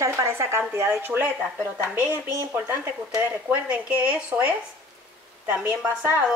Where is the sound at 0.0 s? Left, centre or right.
Right.